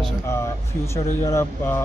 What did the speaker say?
ফিউচারে যারা